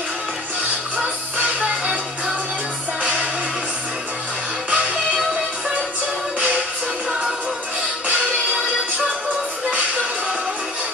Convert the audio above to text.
Cross over and come inside. I'm the only friend you need to know. Give me all your troubles, let them go.